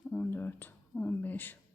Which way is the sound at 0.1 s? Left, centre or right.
Left.